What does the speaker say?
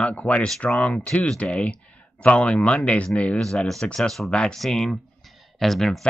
Not quite as strong Tuesday, following Monday's news that a successful vaccine has been